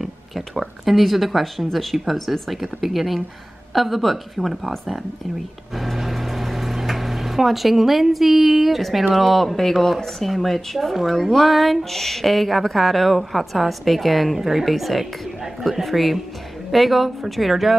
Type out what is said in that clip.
Get to work. And these are the questions that she poses like at the beginning of the book if you want to pause them and read. Watching Lindsi. Just made a little bagel sandwich for lunch. Egg, avocado, hot sauce, bacon, very basic, gluten-free bagel from Trader Joe's.